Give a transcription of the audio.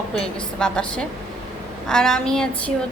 হয়ে গেছে বাতাসে। আর আমি আছি।